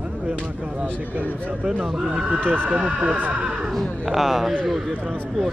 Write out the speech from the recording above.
Avem acasă niște căluțe. Păi n-am venit cu toți, că nu poți. Mijloc de transport.